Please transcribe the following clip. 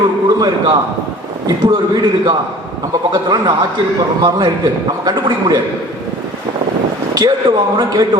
ஒரு குடும்பம் இருக்கா, இப்படி ஒரு வீடு இருக்கா நம்ம பக்கத்துல, நான் ஆச்சரியப்படுற மாதிரிலாம் இருக்கு. நம்ம கண்டுபிடிக்க முடியாது. கேட்டு வாங்கணும், கேட்டு.